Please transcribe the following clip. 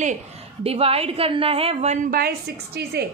Divide करना है 1/60 से।